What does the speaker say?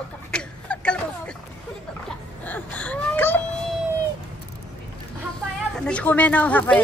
Cala a boca. Não é de comer não, Rafael.